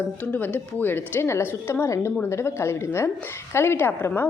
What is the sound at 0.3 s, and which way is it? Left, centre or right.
A woman's voice, left.